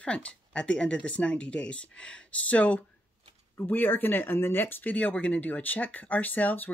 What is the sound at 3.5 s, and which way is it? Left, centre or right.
Speech, left.